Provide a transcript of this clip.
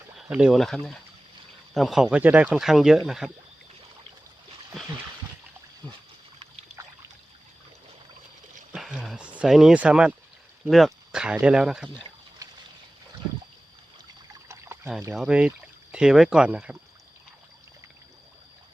เร็วนะครับเนี่ย ตามขอบก็จะได้ค่อนข้างเยอะนะครับ ไซส์นี้สามารถเลือกขายได้แล้วนะครับ เดี๋ยวไปเทไว้ก่อนนะครับ